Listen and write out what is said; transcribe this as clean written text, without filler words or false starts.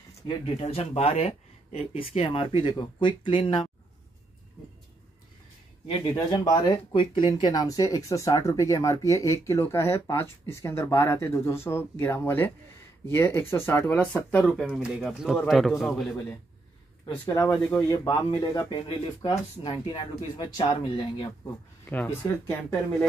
ये detergent bar है, इसकी MRP देखो, क्विक क्लीन नाम, ये डिटर्जेंट बार है क्विक क्लीन के नाम से, 160 रुपये की MRP है, 1 किलो का है, 5 इसके अंदर बार आते हैं 200-200 ग्राम वाले। ये 160 वाला 70 रुपये में मिलेगा, ब्लू और वाइट दोनों अवेलेबल है। और इसके अलावा देखो ये बाम मिलेगा पेन रिलीफ का, 99 रुपीज़ में 4 मिल जाएंगे आपको। इसके कैंपर मिलेगा।